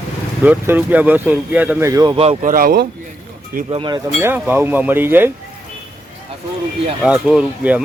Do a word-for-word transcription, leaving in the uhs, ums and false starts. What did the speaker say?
દોઢસો રૂપિયા, બસો રૂપિયા, તમે જેવો ભાવ કરાવો એ પ્રમાણે તમને ભાવમાં મળી જાય. આ સો રૂપિયા. આ સો રૂપિયામાં.